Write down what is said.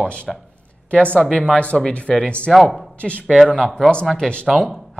Quer saber mais sobre diferencial? Te espero na próxima questão.